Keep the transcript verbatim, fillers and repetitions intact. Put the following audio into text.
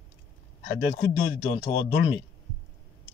Haddaad ku doodi doonto waa dulmi.